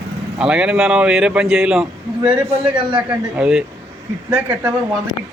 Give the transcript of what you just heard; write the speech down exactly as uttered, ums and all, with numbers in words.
అలాగని మనం వేరే పని చేయలేం. ఇంక వేరే పనిలోకి వెళ్ళలేకండి. అది. కిట్నా కిట్టమని వంద కిట్.